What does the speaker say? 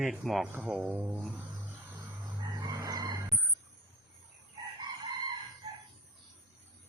ฆหมอกครับผม